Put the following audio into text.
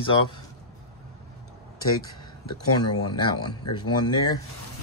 Off. Take the corner one, that one. There's one there.